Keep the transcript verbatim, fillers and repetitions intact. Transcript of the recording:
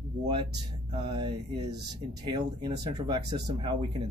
What uh, is entailed in a CenTraVac system, how we can